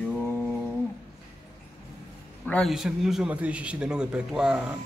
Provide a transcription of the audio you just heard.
Là, nous sommes en train de chercher dans nos répertoires.